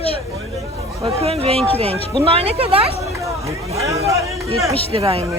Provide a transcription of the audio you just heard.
Bakın renk renk. Bunlar ne kadar? 70 liraymış.